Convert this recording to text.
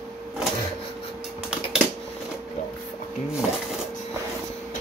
Going fucking mad.